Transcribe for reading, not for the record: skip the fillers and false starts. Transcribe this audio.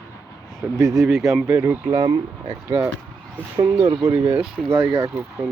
BGB ক্যাম্পে ঢুকলাম, একটা খুব সুন্দর পরিবেশ, জায়গা খুব সুন্দর।